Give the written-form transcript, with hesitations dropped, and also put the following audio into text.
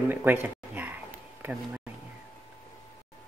Mẹ quay sàn nhà, cầm máy.